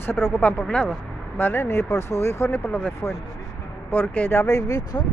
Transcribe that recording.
Se preocupan por nada, ¿vale? Ni por sus hijos ni por los de fuera. Porque ya habéis visto.